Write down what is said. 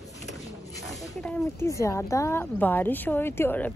सुबह के टाइम इतनी ज़्यादा बारिश हो रही थी और।